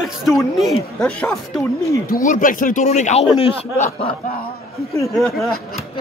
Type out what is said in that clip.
Kriegst du nie! Das schaffst du nie! Du Urbex-Elektronik auch nicht!